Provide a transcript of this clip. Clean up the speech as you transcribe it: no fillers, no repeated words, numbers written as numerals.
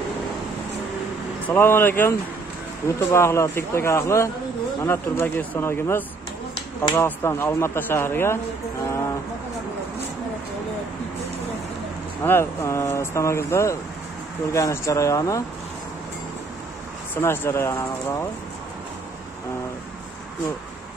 Assalomu alaykum, YouTube ahli, TikTok ahli. Mana turbaki stanogimiz Qozog'iston Olmaota shahriga. Mana stanogimizda o'rganish jarayoni, sinash jarayoni aniqrog'i.